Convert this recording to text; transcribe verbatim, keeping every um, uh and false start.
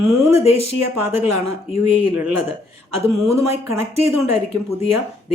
മൂന്ന് ദേശീയ പാതകളാണ് U A ഇയിലുള്ളത്. അത് മൂന്നുമായി കണക്ട് ചെയ്തുകൊണ്ടായിരിക്കും പുതിയ.